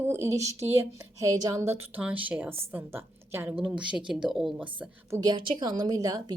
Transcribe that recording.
Bu ilişkiyi heyecanda tutan şey aslında. Yani bunun bu şekilde olması. Bu gerçek anlamıyla bir